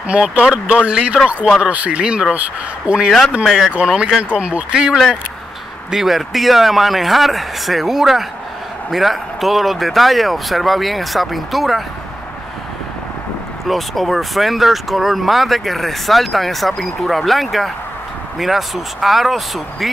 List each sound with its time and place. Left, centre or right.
0.1 s speech: centre
3.4 s speech: centre
13.7 s speech: centre